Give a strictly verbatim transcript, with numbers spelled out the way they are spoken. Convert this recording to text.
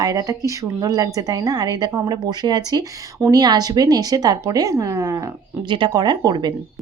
পায়রাটা কি সুন্দর লাগছে, তাই না? আর এই দেখো আমরা বসে আছি, উনি আসবেন, এসে তারপরে যেটা করার করবেন।